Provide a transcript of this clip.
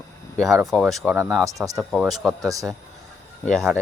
বিহারে প্রবেশ করে না, আস্তে আস্তে প্রবেশ করতেছে বিহারে।